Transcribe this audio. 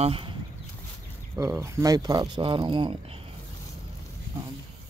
My Maypop, so I don't want it.